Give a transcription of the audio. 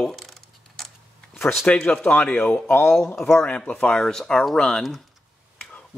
For Stage Left Audio, all of our amplifiers are run.